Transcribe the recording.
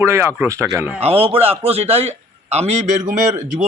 এই আক্রোশটা কেন? আমার উপরে আক্রোশ এটাই, আমি বেড়গুমের যুব।